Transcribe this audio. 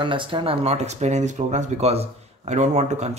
Understand, I'm not explaining these programs because I don't want to confuse.